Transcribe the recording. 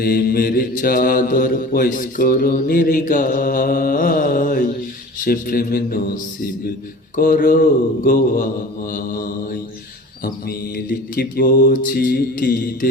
প্রেমের চাদর পয়স্করণের গায়, সে প্রেম নসিব করো গো আমায়। আমি লিখিব চিঠি।